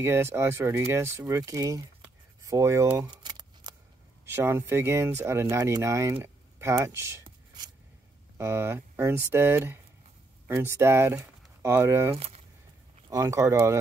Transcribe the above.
Alex Rodriguez rookie, foil. Sean Figgins out of 99 patch. Ernstad auto, on card auto.